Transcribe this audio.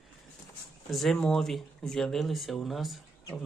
Зимові з'явилися у нас.